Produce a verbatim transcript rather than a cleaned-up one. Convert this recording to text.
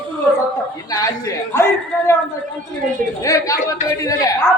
ஒரு சத்தம். என்ன ஆச்சு? ஐயர் பின்னாடியே வந்த கணத்துல வந்துக்கிறான். ஏய், காப்பாத்த வேண்டியதானே?